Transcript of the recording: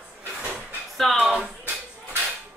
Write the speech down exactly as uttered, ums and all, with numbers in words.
So.